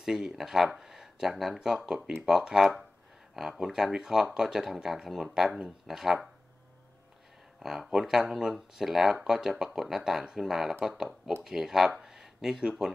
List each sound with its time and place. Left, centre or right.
0.0 s speech: centre
7.6 s speech: centre
12.0 s a sound: centre